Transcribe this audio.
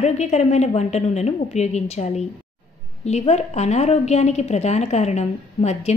ఆరోగ్యకరమైన వంట నూనెను ఉపయోగించాలి. లివర్ అనారోగ్యానికి ప్రధాన కారణం మద్యం.